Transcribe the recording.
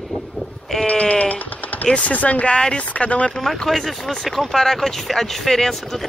Esses hangares, cada um é para uma coisa, se você comparar com a diferença do